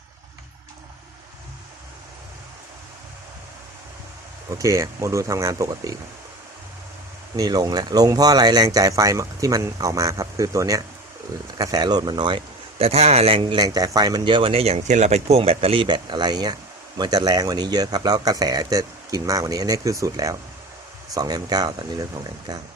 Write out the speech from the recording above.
โอเค โมดูลทำงานปกติครับ นี่ลงแล้ว ลงเพราะอะไรแรงจ่ายไฟที่มันออกมาครับ คือตัวเนี้ยกระแสโหลดมันน้อย แต่ถ้าแรงจ่ายไฟมันเยอะวันนี้อย่างเช่นเราไปพ่วงแบตเตอรี่แบตอะไรเงี้ย มันจะแรงกว่านี้เยอะครับ แล้วกระแสจะกินมากกว่านี้ อันนี้คือสุดแล้ว2แอมป์9ตอนนี้เหลือ2แอมป์9